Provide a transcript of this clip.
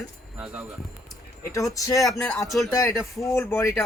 এটা হচ্ছে আপনার আঁচলটা, এটা ফুল বডিটা।